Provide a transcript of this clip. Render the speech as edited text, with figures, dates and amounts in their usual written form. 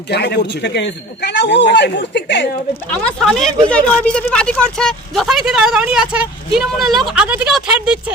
কেন করছিল? কেন ও ওই বুথ থেকে? আমার স্বামী বিজেপি, ওই বিজেপি পার্টি করছে, যথারীতি তারা দাঁড়িয়ে আছে। তৃণমূলের লোক আগে থেকেও থ্রেট দিচ্ছে।